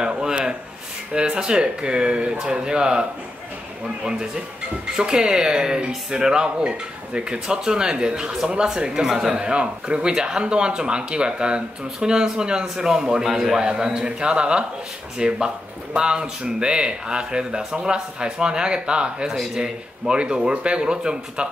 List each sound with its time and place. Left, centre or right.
0.0 s a sound: centre
1.1 s speech: centre
13.6 s a man's voice: centre